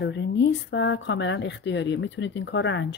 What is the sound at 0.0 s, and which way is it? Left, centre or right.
Speech, left.